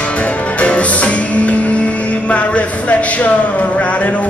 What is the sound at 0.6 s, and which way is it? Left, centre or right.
Music, left.